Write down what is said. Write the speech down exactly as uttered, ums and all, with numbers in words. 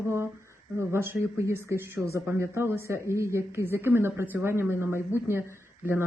Вашої поїздки, що запам'яталося і які, з якими напрацюваннями на майбутнє для